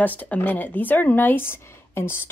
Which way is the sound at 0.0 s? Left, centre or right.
Left.